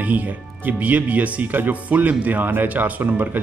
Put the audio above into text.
नहीं है। ये BA BSc का जो फुल इम्तिहान है 400 नंबर का।